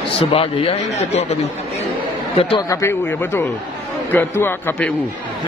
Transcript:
Sebagai ya ini ketua KPU ya betul. Ketua KPU.